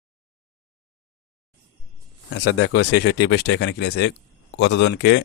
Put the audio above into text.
আচ্ছা দেখো 66 পৃষ্ঠা এখানে কি আছে, কতজনকে